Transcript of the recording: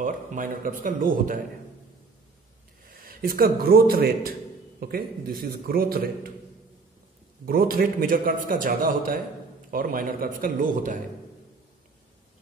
और minor carps का लो होता है। इसका growth rate, okay, this is growth rate. Growth rate major crops का ज्यादा होता है और माइनर कार्प्स का लो होता है।